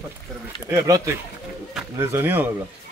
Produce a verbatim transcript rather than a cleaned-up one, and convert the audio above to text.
E, brate, ne zanima me, brate.